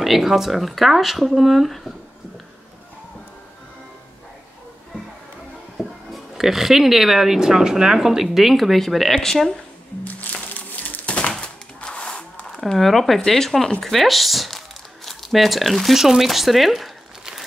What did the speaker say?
Ik had een kaars gewonnen. Ik heb geen idee waar die trouwens vandaan komt. Ik denk een beetje bij de Action. Rob heeft deze gewoon een quest. Met een puzzelmix erin.